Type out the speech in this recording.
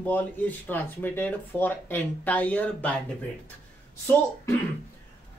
Symbol is transmitted for entire bandwidth. So.